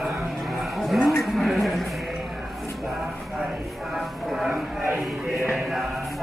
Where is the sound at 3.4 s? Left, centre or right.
Centre.